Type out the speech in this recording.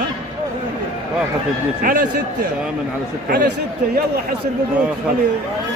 راحت الديك على 6. ثامن على 6. على 6. يلا حسن مبروك.